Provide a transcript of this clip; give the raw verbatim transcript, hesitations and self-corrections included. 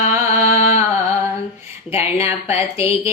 ಗಣಪತಿಗೆ.